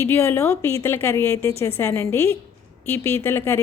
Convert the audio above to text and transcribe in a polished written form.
వీడియోలో పీతల కర్రీ అయితే చేశానండి. ఈ పీతల కర్రీ.